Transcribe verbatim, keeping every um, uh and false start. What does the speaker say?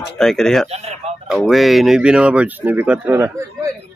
Tay ka diha. Away, nuwebe na mga birds, nuwebe kwatro na.